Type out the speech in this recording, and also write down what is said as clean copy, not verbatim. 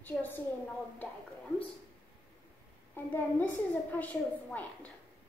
Which you'll see in all the diagrams. And then this is the pressure of land.